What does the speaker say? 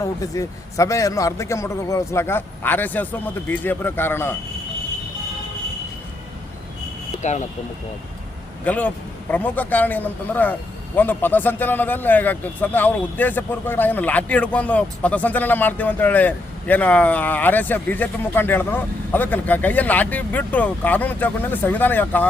ಹುಟ್ಟಿಸಿ ಸಭೆಯನ್ನು ಅರ್ಧಕ್ಕೆ ಮೊಟಕುಗೊಳಿಸ್ಲಾಕ RSS ಮತ್ತು BJP ಕಾರಣ. ಕಾರಣ ಪ್ರಮುಖವಾಗಿ? ಕೆಲವು ಪ್ರಮುಖ ಕಾರಣ ಏನಂತಂದ್ರೆ, ಒಂದು ಪಥಸಂಚಲನದಲ್ಲಿ ಸದ್ಯ ಅವ್ರ ಉದ್ದೇಶಪೂರ್ವಕವಾಗಿ ನಾ ಏನು ಲಾಠಿ ಹಿಡ್ಕೊಂಡು ಪಥಸಂಚಲನ ಮಾಡ್ತೀವಿ ಅಂತ ಹೇಳಿ ಏನು RSS BJP ಮುಖಂಡ ಹೇಳಿದ್ರು. ಅದಕ್ಕೆ ಕೈಯಲ್ಲಿ ಲಾಠಿ ಬಿಟ್ಟು ಕಾನೂನು ಚೌಕಟ್ಟಿನಲ್ಲಿ ಸಂವಿಧಾನ.